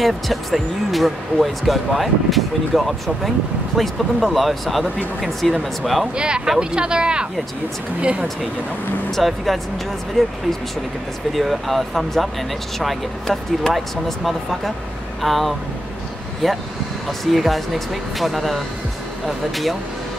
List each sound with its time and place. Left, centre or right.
0.0 s speech: centre
6.1 s speech: right
9.1 s speech: centre
11.3 s speech: centre